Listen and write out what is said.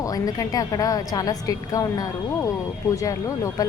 ఎందుకంటే అక్కడ చాలా స్ట్రిక్ట్గా ఉన్నారు పూజారులు. లోపల.